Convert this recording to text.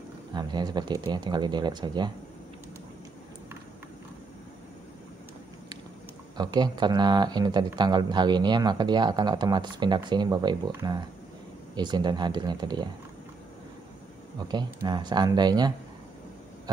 Nah, misalnya seperti itu ya, tinggal di delete saja. Oke, karena ini tadi tanggal hari ini ya, maka dia akan otomatis pindah ke sini Bapak Ibu. Nah, izin dan hadirnya tadi ya. Oke, nah seandainya